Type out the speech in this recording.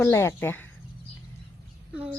คนแรกเนี่ย